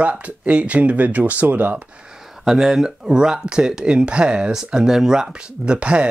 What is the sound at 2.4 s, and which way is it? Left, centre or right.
Speech, centre.